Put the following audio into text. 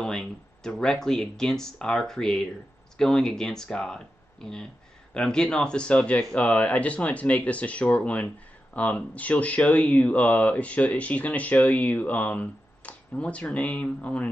Going directly against our Creator. It's going against God, you know. But I'm getting off the subject. I just wanted to make this a short one. She'll show you, she's going to show you, and what's her name? I want to